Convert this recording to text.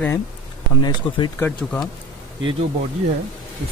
हमने इसको फिट कर चुका। ये जो बॉडी है।